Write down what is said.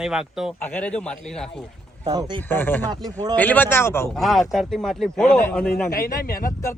નહીં વાગતો. અગરે જો માટલી નાખું. તરતી માટલી ફોડો. પેલી બાજુ નાખો ભાઉ. હા, તરતી માટલી ફોડો અને ઇનામ. કઈ ના મહેનત.